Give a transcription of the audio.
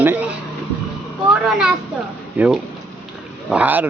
નહીં? કોરો નાસ્તો. એવું હાર.